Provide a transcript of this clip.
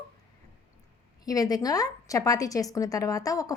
ఈ విధంగా చపాతీ చేసుకున్న తర్వాత ఒక